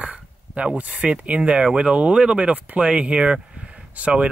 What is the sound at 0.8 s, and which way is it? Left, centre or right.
Speech, right.